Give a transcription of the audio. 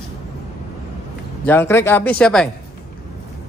Jangkrik habis ya, Peng?